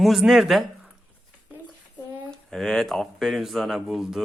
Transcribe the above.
Muz nerede? Evet, aferin sana, buldun.